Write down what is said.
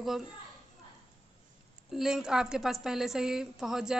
Link आपके पास पहले से ही पहुंच जाए।